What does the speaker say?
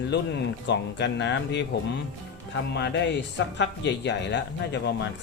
รุ่นกล่องกันน้ำที่ผมทำมาได้สักพักใหญ่ ๆ แล้ว น่าจะประมาณ